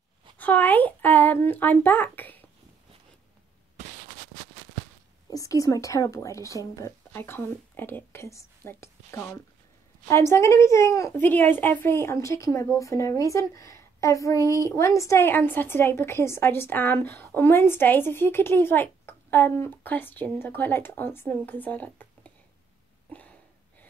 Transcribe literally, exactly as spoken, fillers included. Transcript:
Hi, um, I'm back. Excuse my terrible editing, but I can't edit because I just can't. Um, so I'm gonna be doing videos every, I'm checking my ball for no reason, every Wednesday and Saturday because I just am. On Wednesdays, if you could leave like um questions, I quite like to answer them because I like.